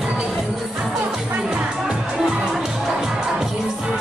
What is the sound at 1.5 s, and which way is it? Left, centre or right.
Music, centre.